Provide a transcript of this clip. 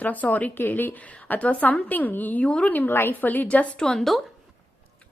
ಸಾರಿ ಕೇಳಿ ಅಥವಾ ಸಮಥಿಂಗ್. ಇವರು ನಿಮ್ಮ ಲೈಫಲ್ಲಿ ಜಸ್ಟ್ ಒಂದು.